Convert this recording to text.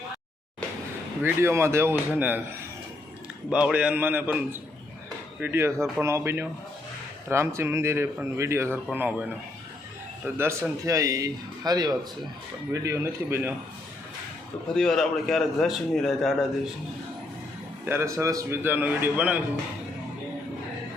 વિડીયોમાં તો એવું છે ને, બાવળી હનુમાને પણ વિડીયો સરખો ન બન્યો, રામજી મંદિરે પણ વિડીયો સરખો ન બન્યો. તો દર્શન થયા એ સારી વાત છે, પણ વિડીયો નથી બન્યો. તો ફરીવાર આપણે ક્યારેક જઈશું નહીં રાતે આડા દિવસે, ત્યારે સરસ મજાનો વિડીયો બનાવીશું.